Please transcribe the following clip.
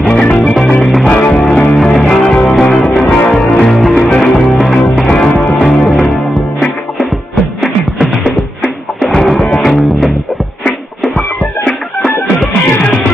(no speech)